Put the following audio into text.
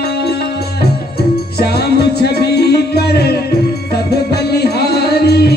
श्याम छवि पर सब बलिहारी।